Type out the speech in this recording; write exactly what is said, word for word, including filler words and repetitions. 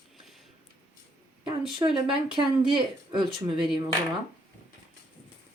Yani şöyle ben kendi ölçümü vereyim o zaman.